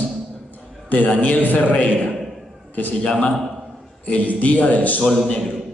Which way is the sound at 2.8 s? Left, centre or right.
Left.